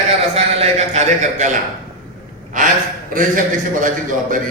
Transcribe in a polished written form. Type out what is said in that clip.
एका रसायनाला, एका कार्यकर्त्याला आज प्रदेशाध्यक्ष पदाची जबाबदारी.